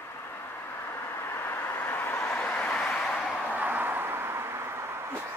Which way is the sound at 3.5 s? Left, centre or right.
Right.